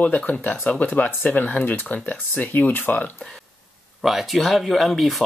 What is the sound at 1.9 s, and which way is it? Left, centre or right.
Speech, left.